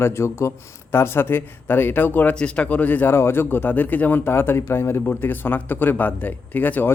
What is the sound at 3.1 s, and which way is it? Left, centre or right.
Speech, left.